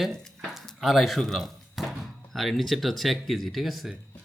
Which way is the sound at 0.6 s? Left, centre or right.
Centre.